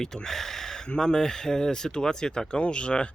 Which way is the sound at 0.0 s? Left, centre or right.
Centre.